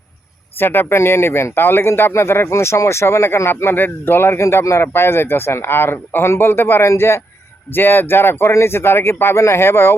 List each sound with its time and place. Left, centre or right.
0.6 s speech: left
7.7 s speech: left